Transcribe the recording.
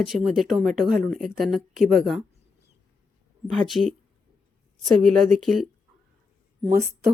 भाजीमध्ये टोमॅटो घालून एकदा नक्की बघा, भाजी चवीला देखील मस्त.